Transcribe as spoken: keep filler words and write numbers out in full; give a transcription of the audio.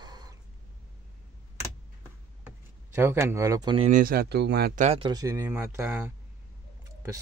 Jauh kan, walaupun ini satu mata terus ini mata.